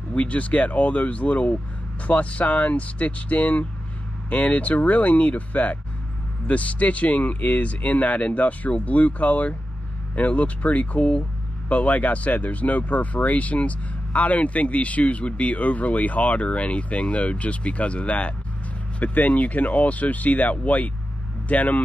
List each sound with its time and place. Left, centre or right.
0.1 s speech: left